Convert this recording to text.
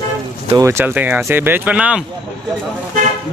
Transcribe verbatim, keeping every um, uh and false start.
तो चलते हैं यहाँ से। बेच प्रणाम।